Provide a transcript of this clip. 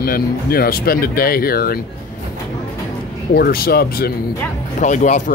And you know, spend a day here and order subs and probably go out for